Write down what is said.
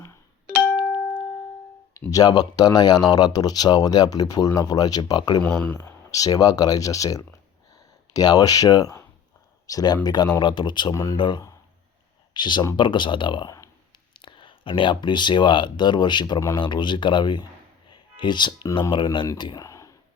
ज्या भक्तांना या नवरात्र उत्सवामध्ये आपली फुल न फुलाची पाकळी म्हणून सेवा करायची असेल, ते अवश्य श्री अंबिका नवरात्रोत्सव मंडळशी संपर्क साधावा आणि आपली सेवा दरवर्षीप्रमाणे रोजी करावी, हीच नम्र विनंती.